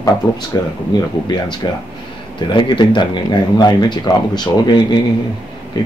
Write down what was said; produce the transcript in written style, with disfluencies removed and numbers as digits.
Pavlovsk cũng như là Kupiansk. Thì đấy, cái tinh thần ngày hôm nay nó chỉ có một cái số cái.